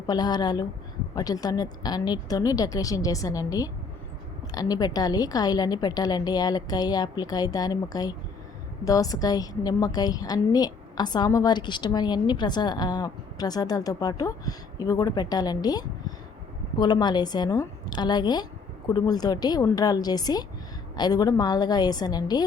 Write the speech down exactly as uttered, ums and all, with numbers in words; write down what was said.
పలహారాలు వాటితో అన్నిటితోని డెకరేషన్ చేశానండి. అన్నీ పెట్టాలి, కాయలన్నీ పెట్టాలండి. యాలక్కాయ, యాపిల్కాయ, దానిమ్మకాయ, దోసకాయ, నిమ్మకాయ అన్నీ ఆ స్వామివారికి ఇష్టమైన అన్ని ప్రసా ప్రసాదాలతో పాటు ఇవి కూడా పెట్టాలండి. పూలమాల వేసాను. అలాగే కుడుములతోటి ఉండ్రాలు చేసి అది కూడా మాలగా వేసానండి.